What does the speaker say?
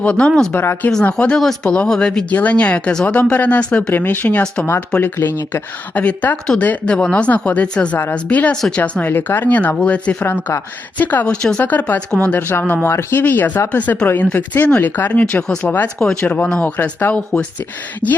В одному з бараків знаходилось пологове відділення, яке згодом перенесли в приміщення стомат-поліклініки, а відтак туди, де воно знаходиться зараз, біля сучасної лікарні на вулиці Франка. Цікаво, що в Закарпатському державному архіві є записи про інфекційну лікарню Чехословацького Червоного Хреста у Хусті.